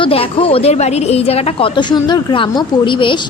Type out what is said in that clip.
তো দেখো ওদের বাড়ির এই জায়গাটা কত সুন্দর গ্রাম্য পরিবেশ।